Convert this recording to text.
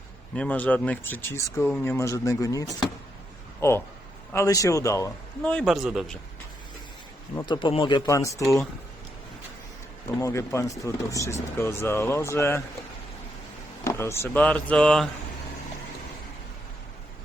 Nie ma żadnych przycisków, nie ma żadnego nic. O, ale się udało. No i bardzo dobrze. No to pomogę Państwu. Pomogę Państwu, to wszystko założę. Proszę bardzo.